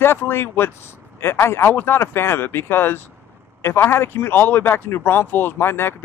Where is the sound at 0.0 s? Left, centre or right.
Left.